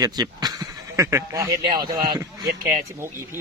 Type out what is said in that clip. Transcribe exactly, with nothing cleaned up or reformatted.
เฮ็ดคลิป พอเฮ็ดแล้วแต่ว่าเฮ็ดแค่ สิบหก อี พี.